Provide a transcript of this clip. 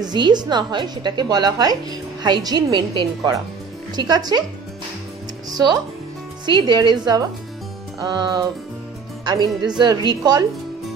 Disease না হয়, সেটাকে বলা হয় হাইজিন মেনটেন করা, ঠিক আছে? So see, there is a, I mean, this a recall.